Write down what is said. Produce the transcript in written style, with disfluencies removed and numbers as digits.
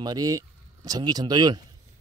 말이 전기 전도율.